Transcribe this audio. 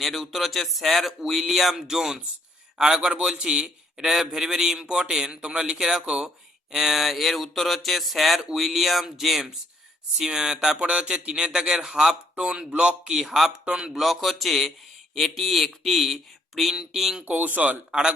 এর উত্তর হচ্ছে স্যার উইলিয়াম জোন্স। আরেকবার বলছি, এটা very very important, তোমরা লিখে রাখো। এর উত্তর হচ্ছে স্যার উইলিয়াম জেমস। তারপরে হচ্ছে তিনের দাগের half tone block কি? Half tone block হচ্ছে এটি একটি প্রিন্টিং কৌশল। আর।